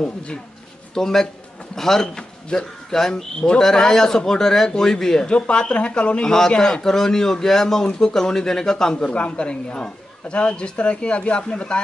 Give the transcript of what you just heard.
जी। तो मैं हर चाहे वोटर है या सपोर्टर है, कोई भी है, जो पात्र है, कॉलोनी योग्य है, कॉलोनी योग्य है, मैं उनको कॉलोनी देने का काम करूँगा। काम करेंगे। हाँ। अच्छा, जिस तरह के अभी आपने बताया।